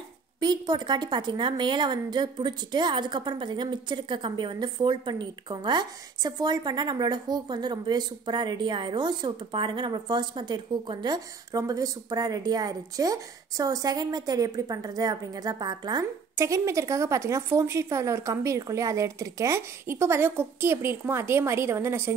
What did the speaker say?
Beat போட்டு காட்டி பார்த்தீங்கன்னா மேலே வந்து பிடிச்சிட்டு அதுக்கப்புறம் பார்த்தீங்கன்னா மிச்சம் இருக்க கம்பியை வந்து ஃபோல்ட் பண்ணிட்டுக்கோங்க. ஸோ ஃபோல்ட் பண்ணால் நம்மளோட ஹூக் வந்து ரொம்பவே சூப்பராக ரெடி ஆயிரும். ஸோ இப்போ பாருங்கள், நம்மளோட first method hook வந்து ரொம்பவே சூப்பராக ரெடி ஆயிருச்சு. So second method எப்படி பண்ணுறது அப்படிங்கிறத பார்க்கலாம். செகண்ட் மெத்தடுக்காக பார்த்தீங்கன்னா ஃபோம் ஷீட் ஒரு கம்பி இருக்கும் இல்லையா, அதை எடுத்திருக்கேன். இப்போ பார்த்தீங்கன்னா கொக்கி எப்படி இருக்குமோ அதே மாதிரி இதை வந்து நான் செஞ்சு